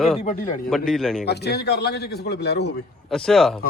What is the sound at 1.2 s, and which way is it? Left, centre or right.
A man's voice, left.